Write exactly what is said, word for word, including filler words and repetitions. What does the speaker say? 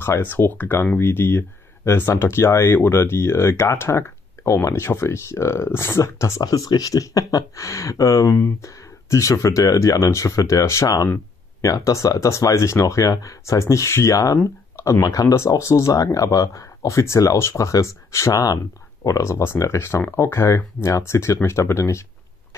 Preis hochgegangen wie die äh, San'tok.yāi oder die äh, Gatac. Oh Mann, ich hoffe, ich äh, sag das alles richtig. ähm, die Schiffe der, die anderen Schiffe der Shan. Ja, das, das weiß ich noch, ja. Das heißt nicht Xi'an, also man kann das auch so sagen, aber offizielle Aussprache ist Shan oder sowas in der Richtung. Okay, ja, zitiert mich da bitte nicht.